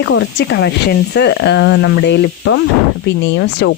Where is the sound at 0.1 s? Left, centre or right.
Left.